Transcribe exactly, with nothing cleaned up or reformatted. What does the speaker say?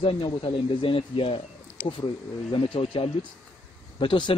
አብዛኛው ቦታ ላይ እንደዚህ አይነት የኩፍር ዘመቻዎች ያሉት በተወሰነ።